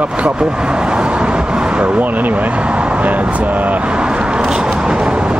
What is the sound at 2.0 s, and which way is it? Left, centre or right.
Speech, right.